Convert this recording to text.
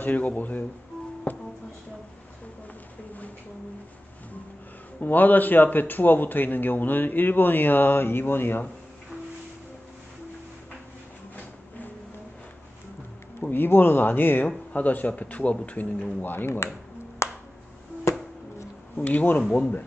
읽어보세요. 하다시 앞에 to가 붙어 있는 경우. 그럼 하다시 앞에 to가 붙어 있는 경우는 1번이야, 2번이야? 그럼 2번은 아니에요? 하다시 앞에 to가 붙어 있는 경우가 아닌가요? 그럼 2번은 뭔데?